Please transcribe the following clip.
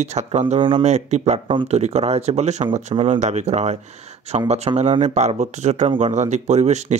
ছাত্র আন্দোলন নামে একটি প্ল্যাটফর্ম তৈরি করা হয়েছে বলে সংবাদ সম্মেলনে দাবি করা হয়। সংবাদ সম্মেলনে পার্বত্য চট্টগ্রাম গণতান্ত্রিক পরিবেশ।